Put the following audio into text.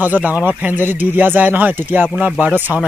হাউচত ডাঙৰ ডাঙৰ ফেন যদি দি দিয়া যায় নহয়, তেতিয়া আপোনাৰ বাৰ্ডত চাউণ্ড।